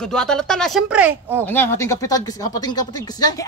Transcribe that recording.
Kaduata latta na, siyempre. Oh. Ania, hating kapatid, hating kapatid kasdiay?